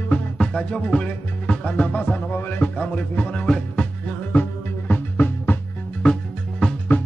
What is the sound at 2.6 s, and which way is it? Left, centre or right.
Music, left.